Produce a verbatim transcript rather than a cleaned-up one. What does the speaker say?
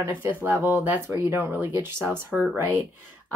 On a fifth level, that's where you don't really get yourselves hurt, right?